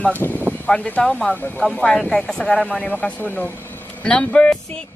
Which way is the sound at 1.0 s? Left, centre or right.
Centre.